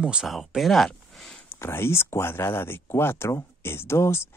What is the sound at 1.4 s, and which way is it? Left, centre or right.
Speech, left.